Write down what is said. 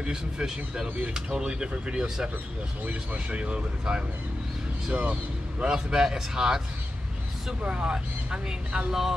Do some fishing, but that'll be a totally different video separate from this one. We just want to show you a little bit of Thailand. So right off the bat, it's hot. Super hot. I mean, I love